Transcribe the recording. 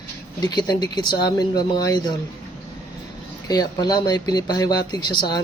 Dikit ang dikit sa amin ba, mga idol. Kaya pala may pinipahiwatig siya sa amin.